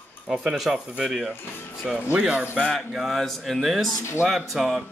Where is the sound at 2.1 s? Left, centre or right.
Centre.